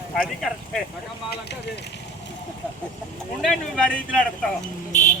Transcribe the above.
అది కరెక్టే. ఉండే నువ్వు మరి ఇదిలో అడుగుతావు.